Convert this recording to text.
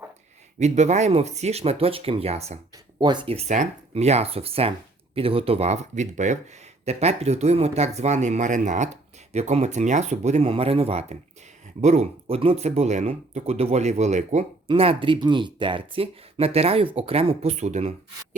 Відбиваємо всі шматочки м'яса. Ось і все. М'ясо все підготував, відбив. Тепер підготуємо так званий маринад, в якому це м'ясо будемо маринувати. Беру одну цибулину, таку доволі велику, на дрібній терці натираю в окрему посудину. І